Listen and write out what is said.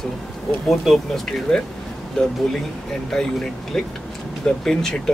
So both the openers played well. The bowling entire unit clicked. The pinch hitter.